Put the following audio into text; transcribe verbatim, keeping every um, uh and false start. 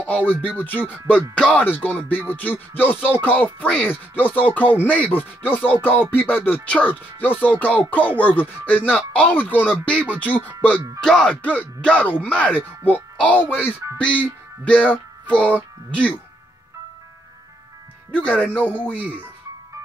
Always be with you, but God is gonna be with you. Your so-called friends, your so-called neighbors, your so-called people at the church, your so-called co-workers is not always gonna be with you, but God, good God Almighty, will always be there for you. You gotta know who he is.